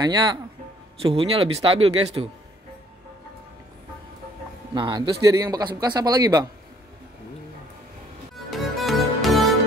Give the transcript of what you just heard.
Hanya suhunya lebih stabil guys tuh. Nah, terus jadi yang bekas-bekas apa lagi bang?